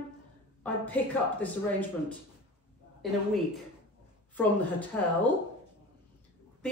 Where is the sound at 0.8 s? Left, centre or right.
Centre.